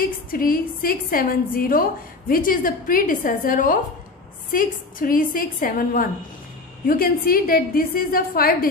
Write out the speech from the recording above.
63670, which is the predecessor of 63671. You can see that this is the 5